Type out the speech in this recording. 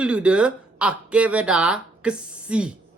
လုာ်ဒီး အကဲဝဲဒၣ်ကစံၣ်